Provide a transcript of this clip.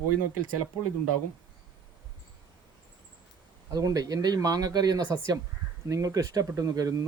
പോയി നോക്കിയാൽ ചിലപ്പോൾ ഇതുണ്ടാകും. അതുകൊണ്ട് എന്റെ ഈ മാങ്ങക്കറി എന്ന സസ്യം നിങ്ങൾക്ക് ഇഷ്ടപ്പെട്ടെന്ന് കരുതുന്നു.